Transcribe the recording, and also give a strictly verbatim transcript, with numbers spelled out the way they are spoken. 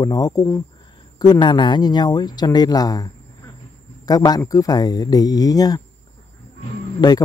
Của nó cũng cứ na ná như nhau ấy, cho nên là các bạn cứ phải để ý nhá. Đây các.